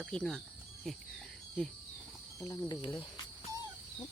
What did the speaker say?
พี่น้อง นี่ นี่ กำลังดื้อเลย